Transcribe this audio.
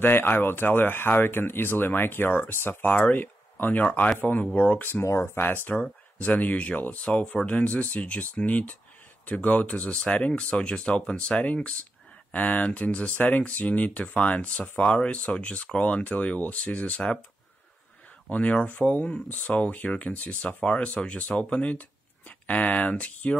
Today I will tell you how you can easily make your Safari on your iPhone works more faster than usual. So for doing this you just need to go to the settings, so just open settings, and in the settings you need to find Safari, so just scroll until you will see this app on your phone. So here you can see Safari, so just open it, and here